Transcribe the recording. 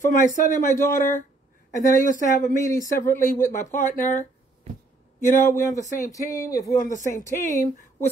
For my son and my daughter. And then I used to have a meeting separately with my partner. You know, we're on the same team. If we're on the same team, we're